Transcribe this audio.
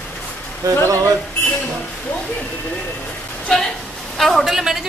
চলেন, আর হোটেলের ম্যানেজার।